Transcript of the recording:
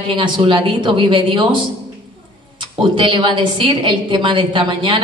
Alguien a su ladito, vive Dios. Usted le va a decir el tema de esta mañana.